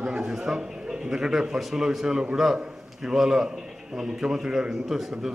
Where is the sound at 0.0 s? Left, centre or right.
Centre.